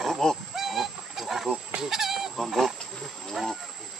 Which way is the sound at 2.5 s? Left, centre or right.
Centre.